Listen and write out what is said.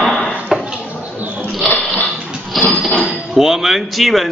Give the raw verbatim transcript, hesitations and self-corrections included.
我们基本。